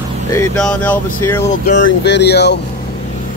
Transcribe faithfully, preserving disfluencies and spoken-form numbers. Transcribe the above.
Hey, Don Elvis here, a little during video.